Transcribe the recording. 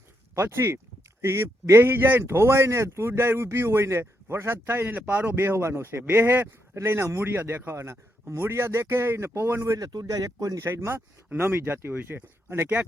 પછી એ બેસી જાય ને ધોવાય ને તુરડાળ ઊભી હોય ને વરસાદ થાય ને એટલે પારો બેહવાનો છે. બેહે એટલે એના મૂળિયા દેખાવાના. મૂળિયા દેખે ને પવન હોય એટલે તુરડાળ એક કોઈની સાઈડમાં નમી જતી હોય છે. અને ક્યાંક.